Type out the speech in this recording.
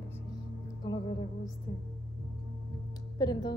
Con lo que le guste. Pero entonces.